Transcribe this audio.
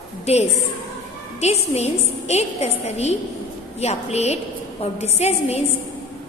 Dish. Dish means एक तस्तरी या plate और डिशेज मीन्स।